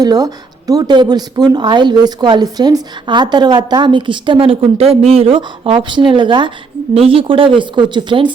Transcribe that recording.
ఇందులో 2 table spoon oil వేసుకోవాలి friends. ఆ తర్వాత మీకు ఇష్టం అనుకుంటే మీరు ఆప్షనల్గా నెయ్యి కూడా వేసుకోవచ్చు ఫ్రెండ్స్.